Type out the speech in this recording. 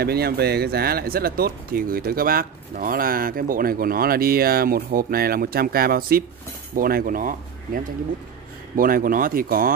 Bên em về cái giá lại rất là tốt thì gửi tới các bác. Đó là cái bộ này của nó là đi một hộp này là 100k bao ship. Bộ này của nó ném cho cái bút. Bộ này của nó thì có.